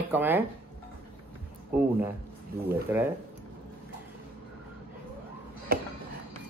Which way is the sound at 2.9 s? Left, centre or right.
Centre.